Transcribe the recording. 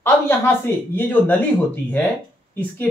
अब यहां से ये जो नली होती है इसके